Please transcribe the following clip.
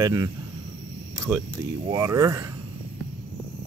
Ahead and put the water.